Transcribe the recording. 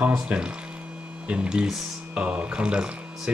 Constant in these condensation.